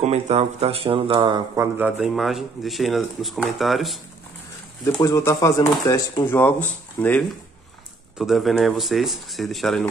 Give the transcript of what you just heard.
Comentar o que tá achando da qualidade da imagem, deixa aí nos comentários. Depois vou estar fazendo um teste com jogos nele. Tô devendo aí a vocês, se vocês deixarem no